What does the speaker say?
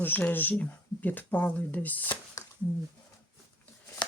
Пожежі, підпали десь.